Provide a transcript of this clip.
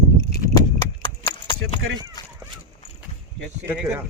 शेतकरी. शेतकरी.